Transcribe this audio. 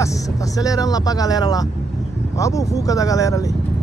Nossa, tá acelerando lá pra galera lá. Olha a buvuca da galera ali.